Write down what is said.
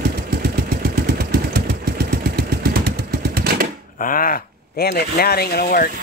Damn it, now it ain't going to work.